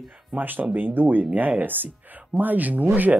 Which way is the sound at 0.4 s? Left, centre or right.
Right.